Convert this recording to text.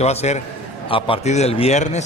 Va a ser a partir del viernes.